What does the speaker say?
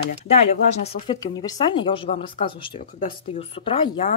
Далее, влажные салфетки универсальные. Я уже вам рассказывала, что я когда встаю с утра, я